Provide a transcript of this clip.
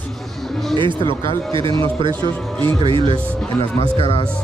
Este local tiene unos precios increíbles en las máscaras.